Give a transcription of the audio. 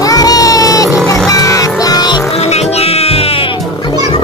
Hore, Sinterklas guys pemenangnya.